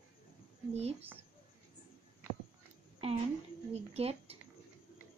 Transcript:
Leaves, and we get.